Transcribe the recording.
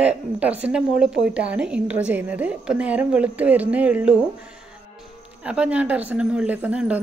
ടെറസിന്റെ മുകളിൽ പോയിട്ടാണ് ഇൻട്രോ ചെയ്യുന്നത്. ഇപ്പം നേരം വെളുത്ത് വരുന്നേ ഉള്ളൂ. അപ്പോൾ ഞാൻ ടെറസിന്റെ മുകളിലേക്ക് വന്ന് ഉണ്ടോ.